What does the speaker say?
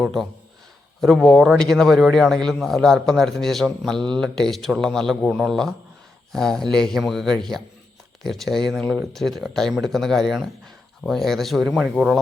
കേട്ടോ. ഒരു ബോറടിക്കുന്ന പരിപാടിയാണെങ്കിലും നല്ല അല്പനേരത്തിന് ശേഷം നല്ല ടേസ്റ്റുള്ള നല്ല ഗുണമുള്ള ലേഹ്യം നമുക്ക് കഴിക്കാം. തീർച്ചയായും നിങ്ങൾ ഇത്തിരി ടൈം എടുക്കുന്ന കാര്യമാണ്. അപ്പോൾ ഏകദേശം 1 മണിക്കൂറോളം.